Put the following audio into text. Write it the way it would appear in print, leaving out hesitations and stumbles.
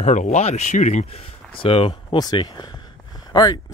I heard a lot of shooting, so we'll see. All right.